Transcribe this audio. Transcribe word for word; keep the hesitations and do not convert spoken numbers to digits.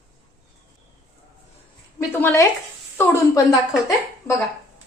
मी तुम्हाला एक तोडून पण दाखवते, बघा.